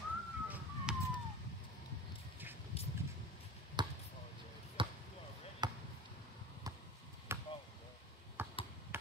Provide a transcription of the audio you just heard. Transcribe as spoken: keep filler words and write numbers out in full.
Oh yeah, you got you already. Problem, bro.